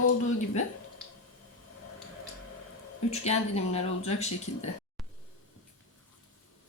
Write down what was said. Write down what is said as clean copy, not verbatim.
Olduğu gibi üçgen dilimler olacak şekilde.